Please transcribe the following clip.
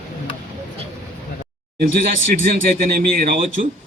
Enthusiast citizens అయితేనేమి రావచ్చు.